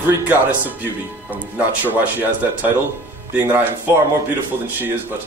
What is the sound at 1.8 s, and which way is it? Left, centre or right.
Speech, right.